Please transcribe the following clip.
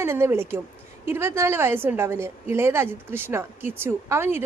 എന്ന് വിളിക്കും. 24 വയസ്സുണ്ട് അവന്. ഇളയത് അജിത് കൃഷ്ണ കിച്ചു, അവൻ.